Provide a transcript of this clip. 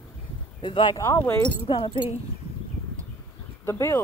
It's like always, it's gonna be the bills.